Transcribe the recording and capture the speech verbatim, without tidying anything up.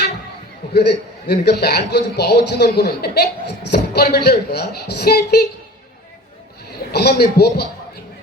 ఒరేయ్, నేను ఇంకా ప్యాంట్లోంచి పావు వచ్చింది అనుకున్నాను. సప్పని పెట్టావేంట్రా? సెల్ఫీ. అమ్మ, మీ పోప.